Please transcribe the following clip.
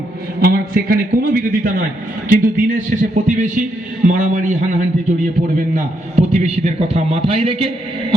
আমার সেখানে কোনো বিরোধিতা নয়, কিন্তু দিনের শেষে প্রতিবেশী মারামারি হানাহানিতে জড়িয়ে পড়বেন না। প্রতিবেশীদের কথা মাথায় রেখে।